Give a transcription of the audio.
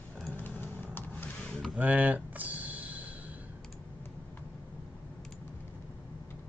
Get rid of that.